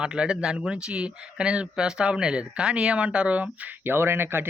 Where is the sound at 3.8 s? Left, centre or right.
Right.